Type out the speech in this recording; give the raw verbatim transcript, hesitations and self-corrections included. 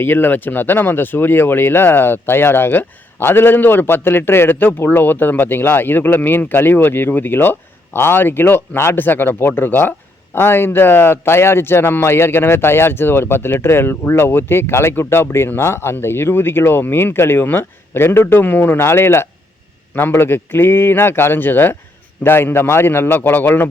வெயிலில் வச்சோம்னா தான் நம்ம அந்த சூரிய ஒளியில் தயாராகும். அதுலேருந்து ஒரு பத்து லிட்டரு எடுத்து புல்ல ஊற்றுறோம் பார்த்தீங்களா. இதுக்குள்ளே மீன் கழிவு ஒரு இருபது கிலோ, ஆறு கிலோ நாட்டு சர்க்கரை போட்டிருக்கோம். இந்த தயாரித்த நம்ம ஏற்கனவே தயாரித்தது ஒரு பத்து லிட்ரு உள்ளே ஊற்றி கலக்கிவிட்டோம் அப்படின்னா அந்த இருபது கிலோ மீன் கழிவும் ரெண்டு டு மூணு நாளையில் நம்மளுக்கு க்ளீனாக கரைஞ்சிடும். இந்த இந்த மாதிரி நல்லா கொல கொலன்னு.